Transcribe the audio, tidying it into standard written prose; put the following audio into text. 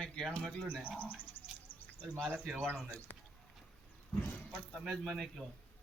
કેણ મોકલ્યું ને તો મારાથી રવાનું નથી, પણ તમે જ મને કહો.